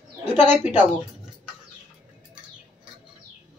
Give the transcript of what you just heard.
দুটাকেই পিটাবো।